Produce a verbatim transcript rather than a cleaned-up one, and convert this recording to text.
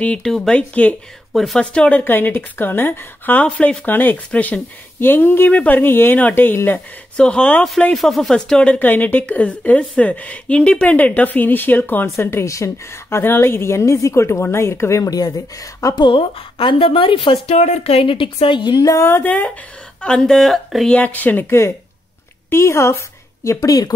Three two by K. ஒரு first order கைனடிக்ஸ்க்கான half லைஃப்க்கான expression. எங்கேயுமே பாருங்க, ஏ நாட்டே இல்லை. So half life of a first order kinetic is is independent of initial concentration. அதனால இது n is equal to ஒன்னா இருக்கவே முடியாது. அப்போ அந்த மாதிரி ஃபர்ஸ்ட் ஆர்டர் கைனடிக்ஸா இல்லாத அந்த ரியாக்ஷனுக்கு டி ஹாஃப் எப்படி இருக்கும்?